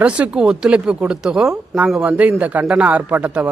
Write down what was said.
அரசுக்கு ஒத்துழைப்பு கொடுத்தும் நாங்கள் வந்து இந்த கண்டன ஆர்ப்பாட்டத்தை.